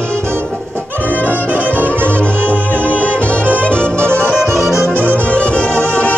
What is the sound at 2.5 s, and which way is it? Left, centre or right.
Music, left.